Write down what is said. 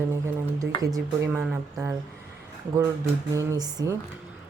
এখানে আমি 2 কেজি পরিমাণ আপনার গরুর দুধ নিয়ে নিচ্ছি।